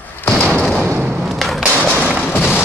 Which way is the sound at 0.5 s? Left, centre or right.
Centre.